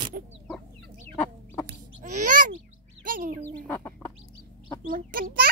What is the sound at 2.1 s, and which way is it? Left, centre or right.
Bird, right.